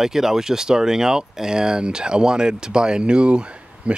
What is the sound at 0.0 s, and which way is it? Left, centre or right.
Speech, centre.